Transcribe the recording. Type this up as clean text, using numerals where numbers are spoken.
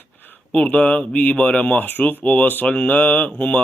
Burada bir ibare mahzuf. O vasalnahuma.